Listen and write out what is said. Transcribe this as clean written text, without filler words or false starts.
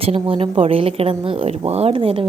അച്ഛനും മോനും പുഴയിൽ കിടന്ന് ഒരുപാട് നേരം.